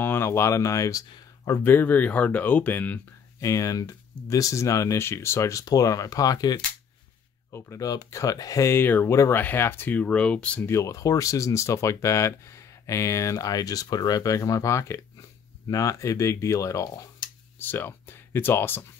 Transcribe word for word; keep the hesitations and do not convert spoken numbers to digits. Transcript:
A lot of knives are very, very hard to open, and this is not an issue. So I just pull it out of my pocket, open it up, cut hay or whatever I have to, ropes, and deal with horses and stuff like that. And I just put it right back in my pocket. Not a big deal at all. So it's awesome.